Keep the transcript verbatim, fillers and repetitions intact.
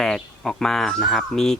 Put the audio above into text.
ตกออกมานะครับ มี